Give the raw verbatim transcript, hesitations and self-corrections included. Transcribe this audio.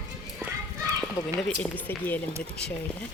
Bugün de bir elbise giyelim dedik şöyle.